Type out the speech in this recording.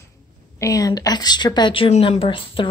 And extra bedroom number 3.